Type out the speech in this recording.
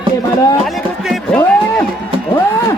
मालक. ओ, ओ.